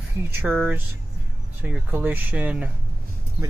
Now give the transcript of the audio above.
Features, so your collision.